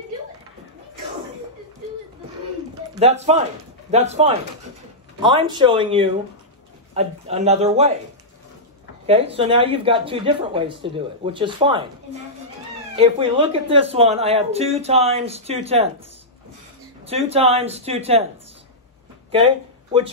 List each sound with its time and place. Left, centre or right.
2.9 s speech: centre
9.0 s speech: centre
12.9 s speech: centre
17.0 s speech: centre
19.3 s speech: centre